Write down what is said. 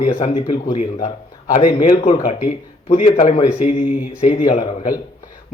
சந்திப்பில் கூறியிருந்தார். அதை மேற்கோள் காட்டி புதிய தலைமுறை செய்தியாளர் அவர்கள்.